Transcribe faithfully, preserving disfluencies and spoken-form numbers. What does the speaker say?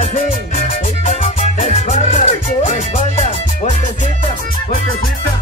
Así. De espalda, de espalda, vueltecita, vueltecita.